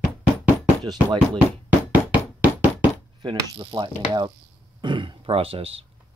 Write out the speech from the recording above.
Just lightly finish the flattening out process.